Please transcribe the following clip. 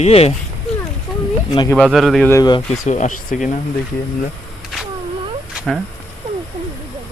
ইয়ে নাকি বাজারের দিকে যাইবা? কিছু আসছে কিনা দেখি আমরা। হ্যাঁ।